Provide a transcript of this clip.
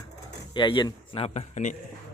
แอร์เย็นนะครับนะคันนี้